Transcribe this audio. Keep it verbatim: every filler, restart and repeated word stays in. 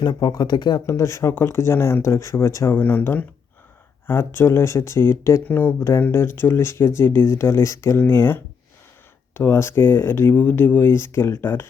পক্ষ থেকে আপনাদের সকলকে জানাই আন্তরিক শুভেচ্ছা, অভিনন্দন। আজ চলে এসেছি টেকনো ব্র্যান্ডের চল্লিশ KG digital scale নিয়ে। তো আজকে রিভিউ দিব এই স্কেলটার।